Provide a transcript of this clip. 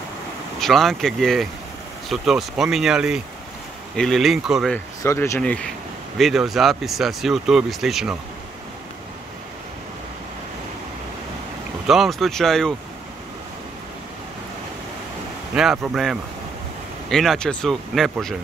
Članke gdje su to spominjali ili linkove s određenih videozapisa s YouTube i slično. U tom slučaju nema problema. Inače su nepoželjni.